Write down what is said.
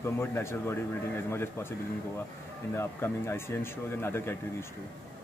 Promote natural bodybuilding as much as possible in Goa in the upcoming ICN shows and other categories too.